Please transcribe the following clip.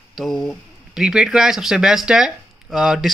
तो प्रीपेड कराएं, सबसे बेस्ट है।